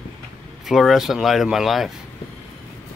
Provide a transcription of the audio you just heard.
Fluorescent light of my life.